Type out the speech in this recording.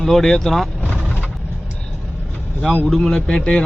Load ஏற்றுறோம். இதுதான் உடுமலைப்பேட்டை.